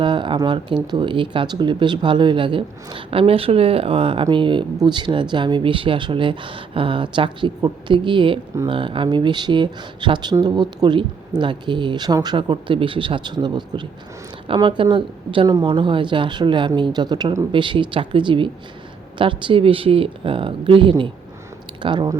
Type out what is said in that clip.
আমার কিন্তু এই কাজগুলি বেশ ভালোই লাগে। আমি আসলে আমি বুঝি না যে আমি বেশি আসলে চাকরি করতে গিয়ে আমি বেশি স্বাচ্ছন্দ্য বোধ করি নাকি সংসার করতে বেশি স্বাচ্ছন্দ্য বোধ করি। আমার কেন যেন মনে হয় যে আসলে আমি যতটা বেশি চাকরিজীবী তার চেয়ে বেশি গৃহিণী। কারণ।